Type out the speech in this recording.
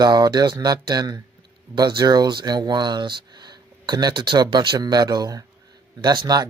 There's nothing but zeros and ones connected to a bunch of metal. That's not